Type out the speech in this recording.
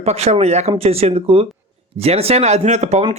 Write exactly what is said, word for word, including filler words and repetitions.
విపక్షాలను ఏకం చేసేందుకు జనసేన అధినేత పవన్.